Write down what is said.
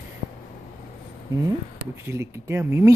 Porque se le quite a Mimi.